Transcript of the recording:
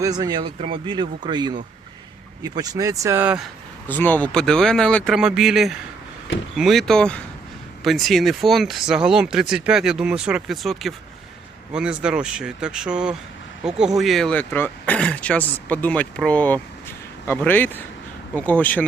Ввезення електромобілів в Україну. І почнеться знову ПДВ на електромобілі, мито, пенсійний фонд. Загалом 35, я думаю, 40% вони здорожчають. Так що у кого є електро, час подумати про апгрейд. У кого ще